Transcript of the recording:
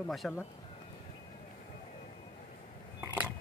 माशाल्लाह।